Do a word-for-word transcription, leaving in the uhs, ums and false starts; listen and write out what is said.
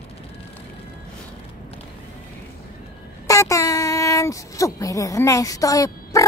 Ta-tan! Super Ernesto è